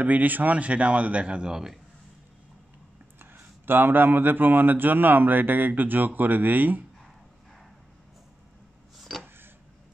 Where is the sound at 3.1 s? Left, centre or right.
Right.